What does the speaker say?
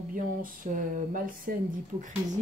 Ambiance malsaine d'hypocrisie.